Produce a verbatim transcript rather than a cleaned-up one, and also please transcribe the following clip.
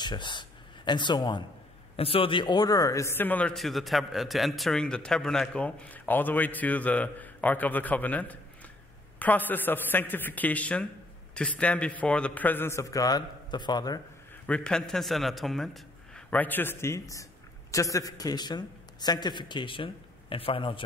And so on. And so the order is similar to the tab- to entering the tabernacle all the way to the Ark of the Covenant. Process of sanctification to stand before the presence of God the Father, repentance and atonement, righteous deeds, justification, sanctification, and final judgment.